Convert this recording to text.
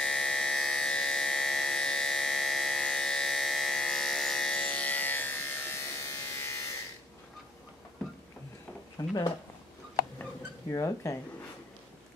Come back. You're okay.